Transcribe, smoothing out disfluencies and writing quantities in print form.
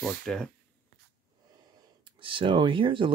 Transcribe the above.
Looked at. So here's a